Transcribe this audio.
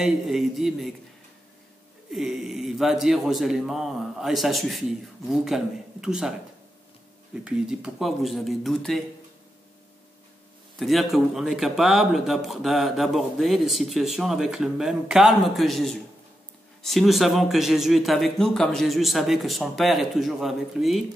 Et il dit, mais et il va dire aux éléments, ah, ça suffit, vous vous calmez. Et tout s'arrête. Et puis il dit, pourquoi vous avez douté? C'est-à-dire qu'on est capable d'aborder les situations avec le même calme que Jésus. Si nous savons que Jésus est avec nous, comme Jésus savait que son Père est toujours avec lui,